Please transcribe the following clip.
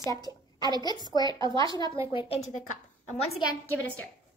Step 2. Add a good squirt of washing up liquid into the cup. And once again, give it a stir.